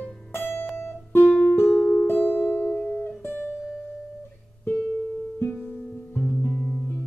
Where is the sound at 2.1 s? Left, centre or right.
Left.